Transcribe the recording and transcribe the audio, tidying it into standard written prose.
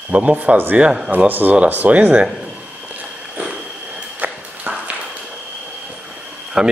Vamos fazer as nossas orações, né?